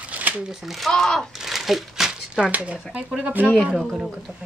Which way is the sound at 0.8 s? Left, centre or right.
Centre.